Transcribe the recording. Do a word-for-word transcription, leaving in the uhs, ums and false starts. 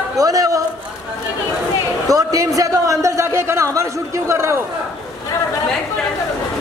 कौन है वो? तो टीम से तो अंदर जाके कहना हमारा शूट क्यों कर रहे हो?